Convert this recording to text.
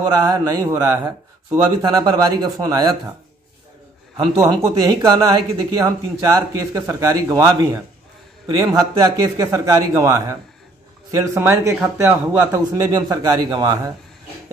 हो रहा है, नहीं हो रहा है। सुबह भी थाना प्रभारी का फोन आया था। हमको तो यही कहना है कि देखिए, हम 3-4 केस के सरकारी गवाह भी हैं, प्रेम हत्या केस के सरकारी गवाह हैं, सेल्समैन के एक हत्या हुआ था उसमें भी हम सरकारी गवाह हैं।